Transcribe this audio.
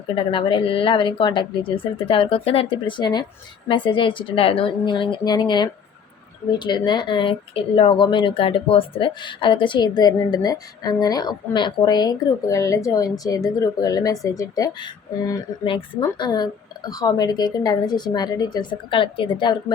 ഉണ്ടാക്കണം. അവരെല്ലാവരെയും contact details എടുത്തിട്ട് അവർക്കൊക്കെ നിരത്തി പിടിച്ച് ഞാൻ മെസ്സേജ് അയച്ചിട്ടുണ്ടായിരുന്നു. ഞാനിങ്ങനെ വീട്ടിലിരുന്ന് logo, menu card, poster അതൊക്കെ ചെയ്ത് തരുന്നുണ്ടെന്ന്. അങ്ങനെ കുറേ ഗ്രൂപ്പുകളിൽ ജോയിൻ ചെയ്ത് ഗ്രൂപ്പുകളിൽ മെസ്സേജ് ഇട്ട് maximum home made cake ഉണ്ടാക്കുന്ന ചേച്ചിമാരുടെ ഡീറ്റെയിൽസൊക്കെ കളക്ട് ചെയ്തിട്ട് അവർക്ക്.